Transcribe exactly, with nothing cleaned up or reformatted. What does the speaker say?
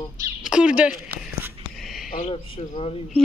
Kurde. Ale przywalił.